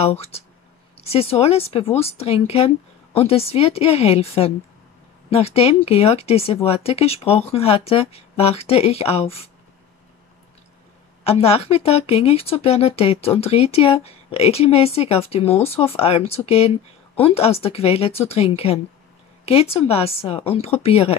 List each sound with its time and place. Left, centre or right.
1.1 s speech: left
11.2 s speech: left